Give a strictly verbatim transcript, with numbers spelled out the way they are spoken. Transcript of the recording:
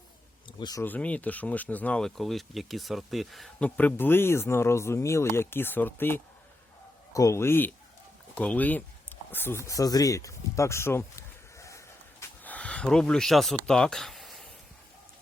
Ви ж розумієте, що ми ж не знали, коли які сорти, ну, приблизно розуміли, які сорти коли, коли созріють. Так що роблю зараз отак.